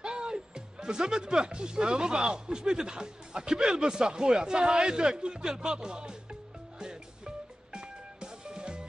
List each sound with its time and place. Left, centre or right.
0.0 s speech: right
6.8 s music: centre